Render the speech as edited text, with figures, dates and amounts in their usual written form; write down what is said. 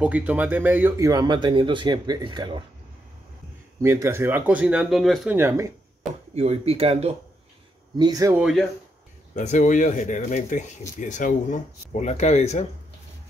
Poquito más de medio y van manteniendo siempre el calor. Mientras se va cocinando nuestro ñame, y voy picando mi cebolla. La cebolla generalmente empieza uno por la cabeza.